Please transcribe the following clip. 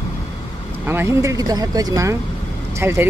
아마 힘들기도 할 거지만 잘 데리고.